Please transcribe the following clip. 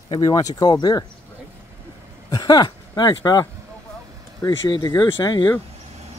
Maybe he wants a cold beer. Right. Thanks, pal. No problem. Appreciate the goose and you.